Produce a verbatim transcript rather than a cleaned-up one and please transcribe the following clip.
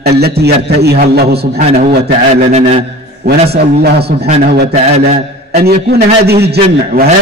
التي يرتئيها الله سبحانه وتعالى لنا. ونسأل الله سبحانه وتعالى أن يكون هذه الجمع وهذا.